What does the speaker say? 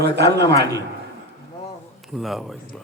তার নাম আলী। আল্লাহু আকবার।